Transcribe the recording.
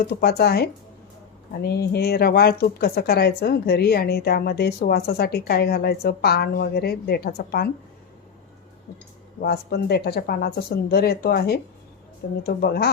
तुपाचा आहे. आणि हे रवाळ तूप कसं करायचं घरी आणि त्यामध्ये सुवासासाठी काय घालायचं, पान वगैरे, देठाचं पान, वास पण देठाच्या पानाचा सुंदर येतो आहे. तुम्ही तो बघा.